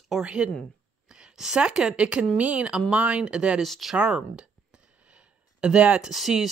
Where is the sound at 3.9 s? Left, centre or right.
Centre.